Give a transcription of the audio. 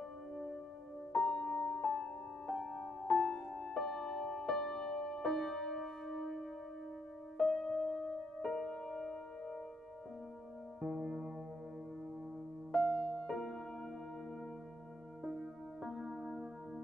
(no speech)